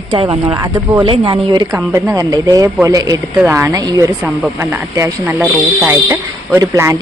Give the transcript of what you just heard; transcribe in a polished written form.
വന്നോളൂ. അതുപോലെ ഞാൻ ഈ ഒരു കമ്പെന്ന് കണ്ട ഇതേപോലെ എടുത്തതാണ് ഈ ഒരു സംഭവം. അത്യാവശ്യം നല്ല റൂട്ടായിട്ട് ഒരു പ്ലാന്റ്.